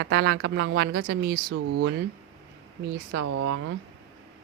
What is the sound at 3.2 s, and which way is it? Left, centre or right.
Speech, right.